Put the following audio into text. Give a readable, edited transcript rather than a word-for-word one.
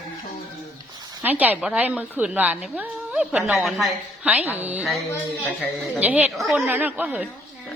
หายใจบ่ได้เมื่อคืนวานนี่เว้ยเพิ่นนอนให้ ตั้งไข่ อย่าเฮ็ดคนนะนั่นก็เหิน